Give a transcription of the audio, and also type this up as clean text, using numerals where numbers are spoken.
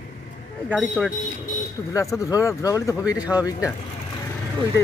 এই গাড়ি চলে একটু ধুলা, রাস্তা তো ধুলাবালি তো হবে, এটা স্বাভাবিক না, তো এটাই।